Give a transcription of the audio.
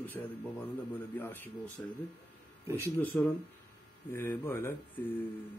Olsaydı babanın da böyle bir arşiv olsaydı. Şimdi sorun böyle.